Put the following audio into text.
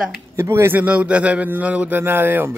¿Y por qué dice que no le gusta, no le gusta nada de hombre?